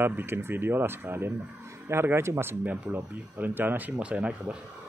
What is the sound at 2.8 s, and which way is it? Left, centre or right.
Speech, right.